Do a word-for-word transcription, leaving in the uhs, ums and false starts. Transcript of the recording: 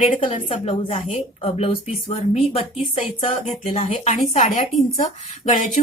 Red कलरचा blouse आहे. Blouse पीसवर मी बत्तीस साईजचा घेतलेला आहे आणि साडेआठ इंच गळ्याची.